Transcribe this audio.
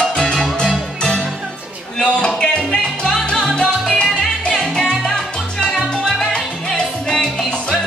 Lo que tengo no lo tiene ni el que la cuchara mueve. Este guiso.